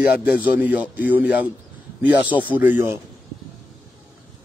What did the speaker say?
Ya dẹ ẹzọ ni yọ, iro ne I ya sẹ ọfurre yọ.